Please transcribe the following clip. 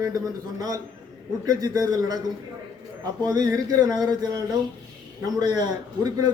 வேண்டும் என்று சொன்னால் உட்கட்சி தேர்தல் நடக்கும். அப்போது இருக்கிற நகர செயலாளரிடம் நம்முடைய உறுப்பினர்.